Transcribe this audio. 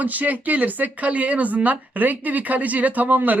Cech gelirse kaleye en azından renkli bir kaleciyle tamamlarız.